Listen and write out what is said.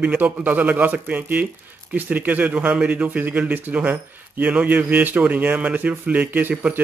नहीं। तो आप अंदाज़ा लगा सकते हैं कि किस तरीके से जो है मेरी जो फिजिकल डिस्क जो है ये वेस्ट हो रही है। मैंने सिर्फ लेके सिर्फ परचेज।